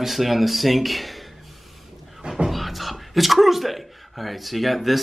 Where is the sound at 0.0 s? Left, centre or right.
Centre.